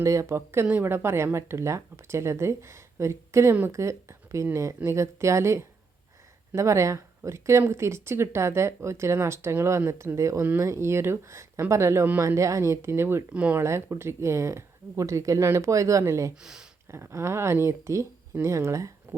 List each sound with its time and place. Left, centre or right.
0.0 s speech: right
13.3 s speech: centre
13.6 s speech: right
16.4 s speech: centre
16.9 s speech: right